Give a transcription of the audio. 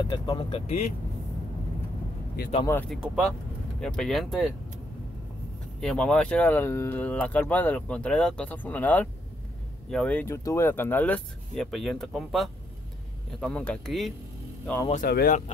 Estamos aquí. Y estamos aquí, compa. Y el pendiente. Y vamos a hacer la calma de los Contreras, Casa Funeral. Ya ve YouTube de canales. Y el pendiente, compa. Y estamos aquí. Vamos a ver.